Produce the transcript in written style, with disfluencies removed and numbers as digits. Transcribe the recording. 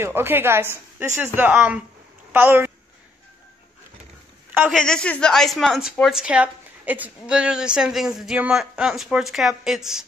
Okay, guys, this is the bottle. Okay, this is the Ice Mountain Sports Cap. It's literally the same thing as the Deer Mountain Sports Cap. It's